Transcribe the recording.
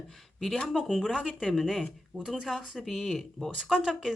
미리 한번 공부를 하기 때문에 우등생 학습이 뭐 습관 잡기.